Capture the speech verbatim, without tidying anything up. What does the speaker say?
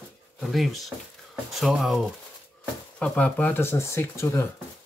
the leaves, so our fa'apapa doesn't stick to the.